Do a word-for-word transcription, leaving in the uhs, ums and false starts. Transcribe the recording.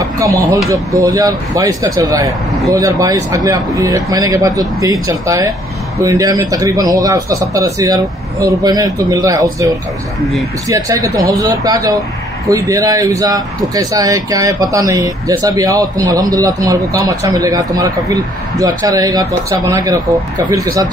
आपका माहौल जब दो हज़ार बाईस का चल रहा है, दो हज़ार बाईस अगले आप एक महीने के बाद जो तेईस चलता है तो इंडिया में तकरीबन होगा उसका सत्तर अस्सी हज़ार रुपये में तो मिल रहा है हाउस ड्राइवर का वीज़ा। इससे अच्छा है कि तुम हाउस ड्राइवर पे आ जाओ। कोई दे रहा है वीज़ा तो कैसा है क्या है पता नहीं है, जैसा भी आओ तुम अल्हम्दुलिल्लाह तुम्हारे को काम अच्छा मिलेगा। तुम्हारा कफील जो अच्छा रहेगा तो अच्छा बना के रखो, कफील के साथ।